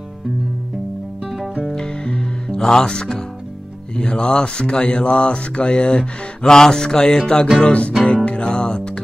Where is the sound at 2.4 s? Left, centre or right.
Centre.